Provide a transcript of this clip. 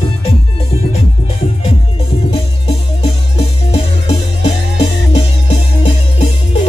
(no speech)